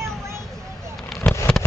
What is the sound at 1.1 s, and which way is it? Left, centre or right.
Fireworks, centre.